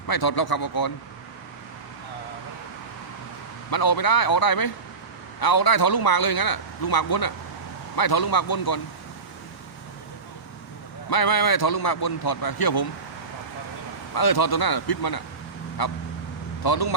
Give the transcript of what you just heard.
ไม่ถอดเราขับออกก่อน มันออกไม่ได้ออกได้ไหม เอาออกได้ถอดลูกหมากเลยงั้นอ่ะลูกหมากบนอ่ะ ไม่ถอดลูกหมากบนก่อน ไม่ถอดลูกหมากบนถอดไปเชื่อผม เออถอดตัวนั้นอะปิดมันอ่ะครับ ถอดลูกหมาก